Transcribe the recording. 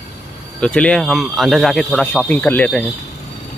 तो चलिए हम अंदर जाके थोड़ा शॉपिंग कर लेते हैं।